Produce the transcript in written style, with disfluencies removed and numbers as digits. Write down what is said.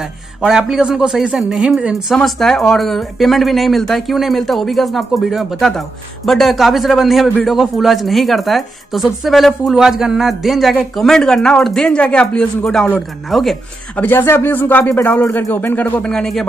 है और एप्लीकेशन को सही से नहीं समझता है और पेमेंट भी नहीं मिलता है। क्यों नहीं मिलता वो भी गाइस मैं आपको वीडियो में बताता हूँ। बट काफी सारे बंदे यहाँ वीडियो को फुल वॉच नहीं करता है, तो सबसे पहले फुल वॉच करना, then जाके कमेंट करना और then जाके एप्लीकेशन को डाउनलोड करना। ओके, अब जैसे एप्लीकेशन को आप यहाँ पे डाउनलोड करके ओपन करोगे, ओपन करने के